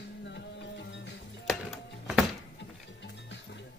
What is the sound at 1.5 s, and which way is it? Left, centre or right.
Music, centre.